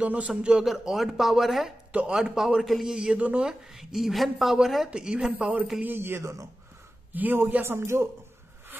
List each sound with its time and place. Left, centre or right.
0.0 s a man's voice: right
0.4 s speech: centre
1.9 s speech: centre
3.4 s speech: centre
4.9 s speech: centre
5.9 s a man's voice: right